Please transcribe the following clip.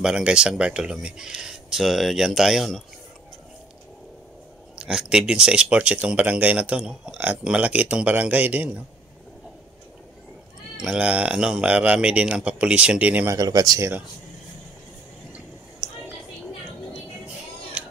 Barangay San Bartolome. So, diyan tayo, no. Active din sa sports itong barangay na to, no. At malaki itong barangay din, no. Marami din ang population din ni mga kalukatsero.